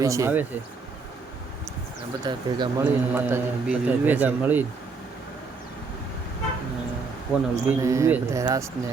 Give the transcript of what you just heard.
આવે છે. અને બધા ભેગા મળીને માતાજીની બીજ ઉજવે છે. ભેગા મળી હોનલ બીજ ઉજવે છે. બધા રાસને.